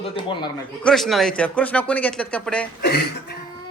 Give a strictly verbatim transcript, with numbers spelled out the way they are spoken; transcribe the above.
ते बोलणार नाही. कृष्णाला विचार. कृष्णा, कोणी घेतलेत कपडे?